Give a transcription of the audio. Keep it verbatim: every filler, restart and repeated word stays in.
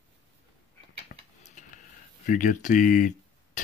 If you get the